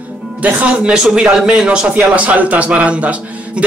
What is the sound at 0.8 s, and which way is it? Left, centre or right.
Speech, centre.